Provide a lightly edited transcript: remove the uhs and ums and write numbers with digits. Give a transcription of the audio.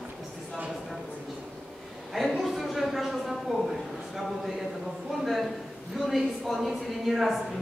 Мстислава Ростроповича. Оренбуржцы уже хорошо знакомы с работой этого фонда. Юные исполнители не раз.